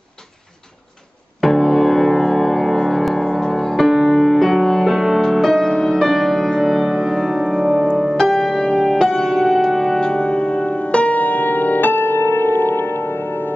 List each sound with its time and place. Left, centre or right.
1.4 s music: centre
9.9 s music: left
11.1 s music: left